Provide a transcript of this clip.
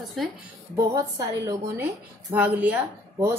उसमें बहुत सारे लोगों ने भाग लिया, बहुत।